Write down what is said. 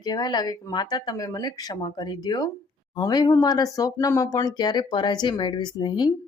કહેવા લાગે કે માતા, તમે મને ક્ષમા કરી દ્યો. હવે હું મારા સ્વપ્નમાં પણ ક્યારે પરાજય મેળવીશ નહીં.